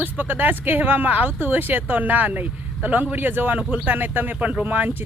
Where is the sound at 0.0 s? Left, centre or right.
Right.